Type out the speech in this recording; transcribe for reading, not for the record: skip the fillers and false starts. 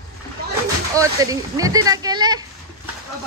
ओ तेरी नितिन अकेले।